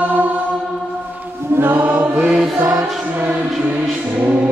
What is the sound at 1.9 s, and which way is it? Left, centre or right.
Chant, centre.